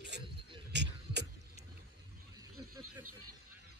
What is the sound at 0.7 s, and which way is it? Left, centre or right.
Music, right.